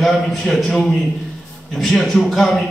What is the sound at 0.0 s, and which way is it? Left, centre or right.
A man's voice, centre.